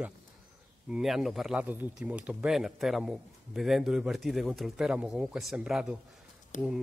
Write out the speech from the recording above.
Ne hanno parlato tutti molto bene. A Teramo, vedendo le partite contro il Teramo, comunque è sembrato un